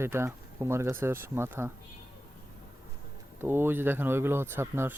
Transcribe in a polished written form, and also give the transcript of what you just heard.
এটা কুমার গাছের মাথা। তো ওই যে দেখেন ওইগুলো হচ্ছে আপনার।